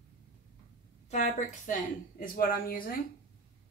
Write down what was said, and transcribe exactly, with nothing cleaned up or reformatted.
Fabric Thin is what I'm using.